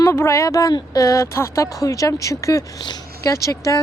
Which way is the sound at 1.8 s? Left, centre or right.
Left.